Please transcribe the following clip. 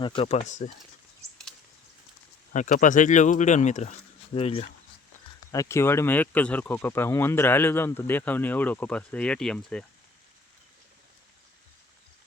આ કપાસ છે. આ કપાસ એટલે ઉગડ્યો ને મિત્ર, જોઈ લો, આખી વાડીમાં એક જ સરખો કપાસ. હું અંદર હાલ્યો જાઉં ને તો દેખાવ નહીં એવડો કપાસ છે. એટીએમ છે.